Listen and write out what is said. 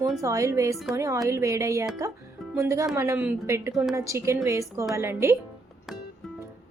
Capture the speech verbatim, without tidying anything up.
Spoons oil వేసుకొని oil వేడయ్యాక ముందుగా మనం పెట్టుకున్న చికెన్ వేసుకోవాలండి.